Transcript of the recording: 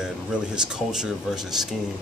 And really his culture versus scheme.